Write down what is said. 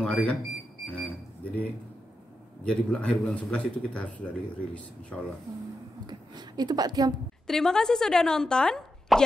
Januari kan. Nah, jadi akhir bulan 11 itu kita harus sudah rilis, insya Allah. Oke. Itu Pak tiap. Terima kasih sudah nonton.